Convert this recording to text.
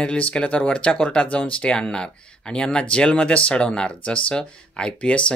Release केलं तर वरच्या कोर्टात जाऊन स्टे आणणार आणि यांना जेलमध्येच सडवणार. जसं IPS.